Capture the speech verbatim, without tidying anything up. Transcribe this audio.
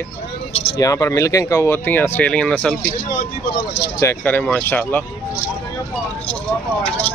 यहाँ पर मिल्किंग काऊ होती हैं ऑस्ट्रेलियन नस्ल की, चेक करें माशाअल्लाह।